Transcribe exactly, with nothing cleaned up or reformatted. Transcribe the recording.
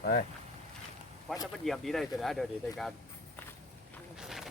ไป ว่าจะมาเหยียบดีได้แต่ละเดี๋ยวดีได้การ